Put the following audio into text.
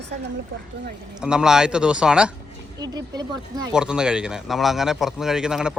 നമ്മൾ ആദ്യത്തെ ദിവസമാണ് ഈ ട്രിപ്പിൽ പുറത്തുനിന്ന് കഴിക്കുന്നത്. നമ്മളങ്ങനെ പുറത്തുനിന്ന് കഴിക്കുന്ന അങ്ങനെ.